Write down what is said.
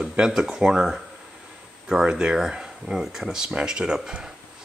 I bent the corner guard there. Oh, it kind of smashed it up.